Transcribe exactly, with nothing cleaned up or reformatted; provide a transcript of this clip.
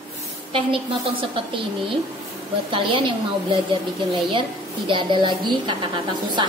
Teknik motong seperti ini, buat kalian yang mau belajar bikin layer, tidak ada lagi kata-kata susah.